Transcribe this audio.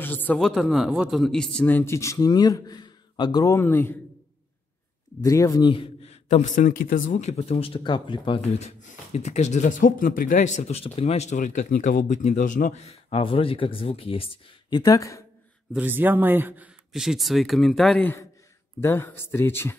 Кажется, вот он, истинный античный мир. Огромный, древний. Там постоянно какие-то звуки, потому что капли падают. И ты каждый раз, хоп, напрягаешься, потому что понимаешь, что вроде как никого быть не должно, а вроде как звук есть. Итак, друзья мои, пишите свои комментарии. До встречи.